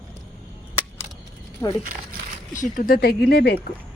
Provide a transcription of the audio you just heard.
ನೋಡಿ, ಇಷ್ಟುದ್ದ ತೆಗಿಲೇಬೇಕು.